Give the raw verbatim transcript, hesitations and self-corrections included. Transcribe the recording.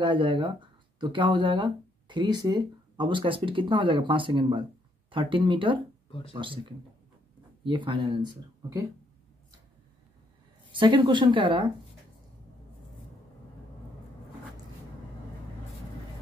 लगाया जाएगा तो क्या हो जाएगा थ्री से, अब उसका स्पीड कितना हो जाएगा पाँच सेकंड बाद, थर्टीन मीटर पर सेकंड। ये final answer. Okay, second question क्या रहा,